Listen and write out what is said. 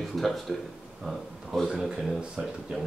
Touch the horizontal canal side to.